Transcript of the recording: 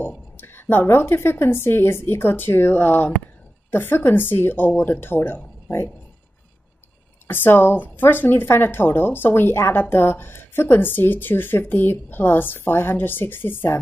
Now, relative frequency is equal to the frequency over the total, right? So first we need to find a total. So when you add up the frequency, 250 plus 567.